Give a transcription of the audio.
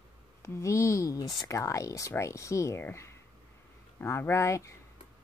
These guys right here. Am I right?